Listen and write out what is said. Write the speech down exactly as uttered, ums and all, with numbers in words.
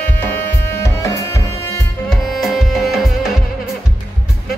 (no speech)